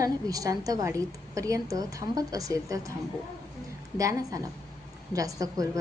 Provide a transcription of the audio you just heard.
विश्रांतवाडीपर्यंत थांबत असेल तर थांबू द्या ना सानप. जास्त खोलवर.